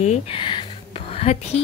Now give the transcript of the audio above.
बहुत ही।